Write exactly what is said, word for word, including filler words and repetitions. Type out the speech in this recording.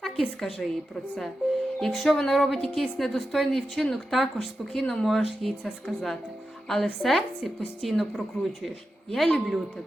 Так і скажи їй про це. Якщо вона робить якийсь недостойний вчинок, також спокійно можеш їй це сказати. Але в серці постійно прокручуєш: "Я люблю тебе".